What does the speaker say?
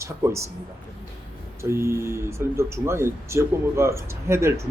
찾고 있습니다. 저희 산림청 중앙의 지역본부가 가장 해야 될